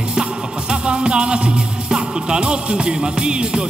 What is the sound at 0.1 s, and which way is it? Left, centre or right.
Music, right.